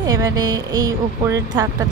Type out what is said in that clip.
এবারে এই উপরের থাকটা।